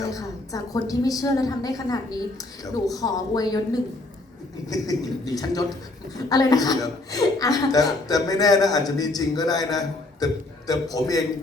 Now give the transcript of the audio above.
ค่ะ จากคนที่ไม่เชื่อและทำได้ขนาดนี้ ครับ หนูขออวยยศหนึ่ง หนึ่งชั้นยศ อะไรนะคะ ครับ อ่ะ แต่ไม่แน่นะอาจจะมีจริงก็ได้นะ แต่ผมเอง